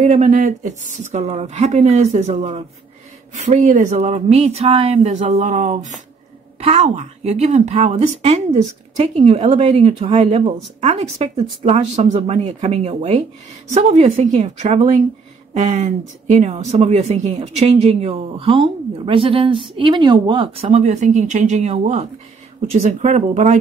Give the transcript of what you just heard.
Freedom in it. It's got a lot of happiness. There's a lot of free. There's a lot of me time. There's a lot of power. You're given power. This end is taking you, elevating you to high levels. Unexpected large sums of money are coming your way. Some of you are thinking of traveling, and, you know, some of you are thinking of changing your home, your residence, even your work. Some of you are thinking changing your work, which is incredible. But I